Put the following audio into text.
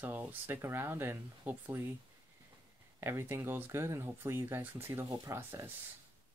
So stick around and hopefully everything goes good and hopefully you guys can see the whole process.